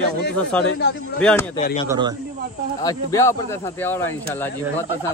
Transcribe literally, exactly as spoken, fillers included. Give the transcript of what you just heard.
हून तुस साढ़े ब्याह दियां तैयारियां करो। अज ब्याह पर ते असां तैयार हां इंशाअल्लाह जी। बस असां।